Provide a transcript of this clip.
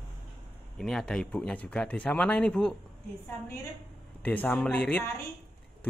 Ini ada ibunya juga. Desa mana ini, Bu? Desa Mlirip. Desa Mlirit.